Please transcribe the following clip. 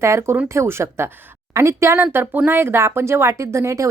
तयार करून ठेवू शकता. आणि त्यानंतर पुन्हा एकदा आपण जे वाटीत धने ठेवले.